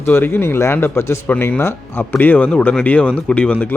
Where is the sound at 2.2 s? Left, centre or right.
Left.